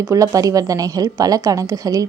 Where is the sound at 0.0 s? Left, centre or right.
Right.